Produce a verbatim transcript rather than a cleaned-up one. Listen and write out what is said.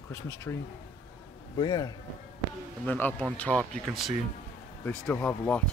Christmas tree. But yeah. And then up on top, you can see they still have lots.